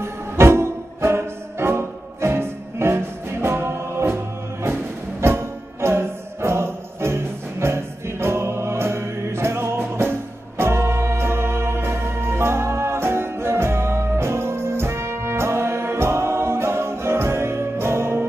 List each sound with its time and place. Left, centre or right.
0.0 s music: right
5.2 s music: right